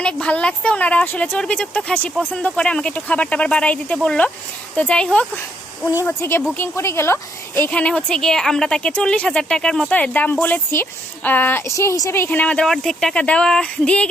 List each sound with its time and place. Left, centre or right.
0.0 s speech: centre
6.1 s a woman's voice: left
7.7 s speech: centre
9.9 s speech: left
11.6 s a woman's voice: left
12.3 s speech: left
12.5 s speech: centre
13.1 s speech: centre